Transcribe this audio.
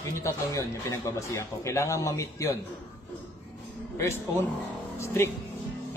Yun yung tatlong yun, yung pinagbabasihan ko. Kailangan ma-meet yun. First owned, strict.